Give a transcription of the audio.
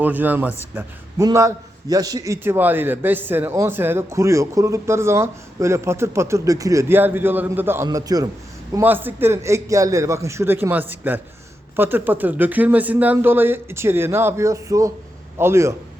Orijinal mastikler. Bunlar yaşı itibariyle 5 sene 10 senede kuruyor. Kurudukları zaman böyle patır patır dökülüyor. Diğer videolarımda da anlatıyorum. Bu mastiklerin ek yerleri, bakın şuradaki mastikler patır patır dökülmesinden dolayı içeriye ne yapıyor? Su alıyor.